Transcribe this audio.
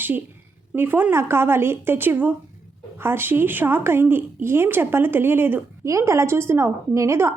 హర్షి, నీ ఫోన్ నాకు కావాలి, తెచ్చివ్వు. హర్షి షాక్ అయింది. ఏం చెప్పాలో తెలియలేదు. ఏంటి అలా చూస్తున్నావు? నేనేదో